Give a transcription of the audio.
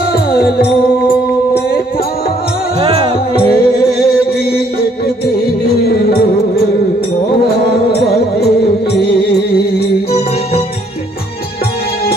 मालूम था। आएगी एक दिन मोहब्बत की।